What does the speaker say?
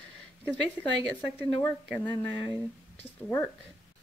Because basically I get sucked into work and then I just work.